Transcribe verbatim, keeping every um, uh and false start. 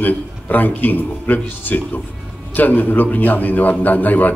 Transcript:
Rankingów, plebiscytów. Ten Lubliniany najładniejszy.